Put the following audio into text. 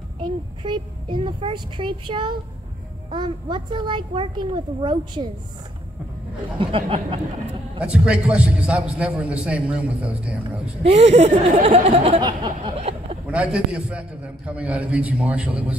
In the first Creepshow, what's it like working with roaches? That's a great question, because I was never in the same room with those damn roaches. When I did the effect of them coming out of E.G. Marshall, it was